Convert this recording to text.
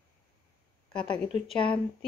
Katak itu cantik.